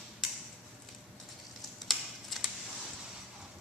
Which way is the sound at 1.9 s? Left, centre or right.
Centre.